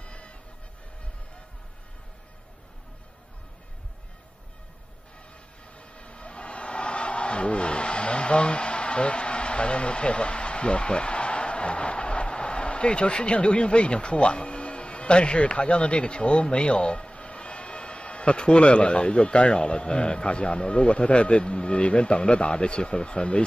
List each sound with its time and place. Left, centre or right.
0.0 s music: left
5.8 s vehicle: left